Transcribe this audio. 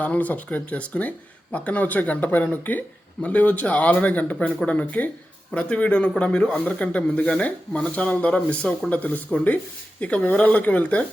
Channel subscribe చేసుకుని పక్కన వచ్చే గంట పైన నొక్కి, మళ్ళీ వచ్చే ఆల్ అనే గంట పైన కూడా నొక్కి ప్రతి వీడియోను కూడా మీరు అందరికంటే ముందుగానే మన ఛానల్ ద్వారా మిస్ అవ్వకుండా తెలుసుకోండి. ఇక వివరాల్లోకి వెళ్తే,